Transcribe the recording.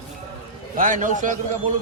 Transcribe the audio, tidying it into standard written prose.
ભાઈ, 901 રૂપિયા બોલું.